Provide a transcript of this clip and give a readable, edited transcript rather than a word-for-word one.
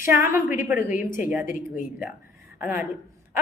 ക്ഷാമം പിടിപെടുകയും ചെയ്യാതിരിക്കുകയില്ല. 4.